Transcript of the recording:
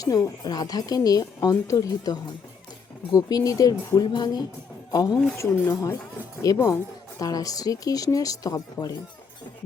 কৃষ্ণ রাধাকে নিয়ে অন্তর্হিত হন। গোপিনীদের ভুল ভাঙে, অহং চূর্ণ হয় এবং তারা শ্রীকৃষ্ণের স্তব করেন।